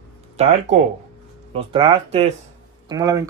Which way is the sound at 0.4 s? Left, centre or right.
Centre.